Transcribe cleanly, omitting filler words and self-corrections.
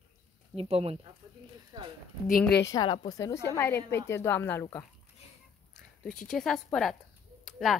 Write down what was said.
Din pământ. Din greșeală. Din greșeală a pus să nu se mai repete, doamna Luca. Tu știi ce s-a supărat? Las.